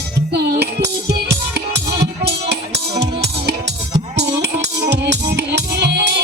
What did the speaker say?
কতদিন কত তোমাকে ভেবে।